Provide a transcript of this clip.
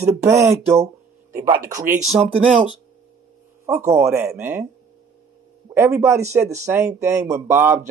To the bag, though. They about to create something else. Fuck all that, man. Everybody said the same thing when Bob